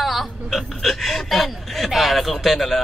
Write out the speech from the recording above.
เหรอ กุ้งเต้นกุ้งแดง แล้วกุ้งเต้นอะไร